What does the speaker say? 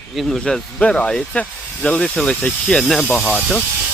Він вже збирається, залишилося ще небагато.